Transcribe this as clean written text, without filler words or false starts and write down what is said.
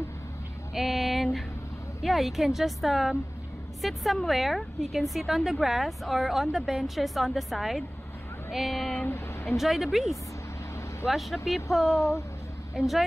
And yeah, you can just sit somewhere. You can sit on the grass or on the benches on the side and enjoy the breeze. Watch the people, enjoy.